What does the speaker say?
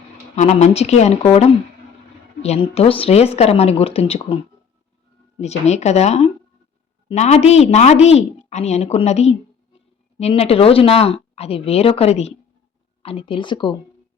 మన మంచికే అనుకోవడం ఎంతో శ్రేయస్కరమని గుర్తుంచుకో. నిజమే కదా? నాది నాది అని అనుకున్నది నిన్నటి రోజున అది వేరొకరిది అని తెలుసుకో.